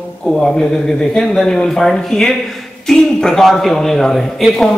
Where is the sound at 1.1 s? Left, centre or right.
Centre.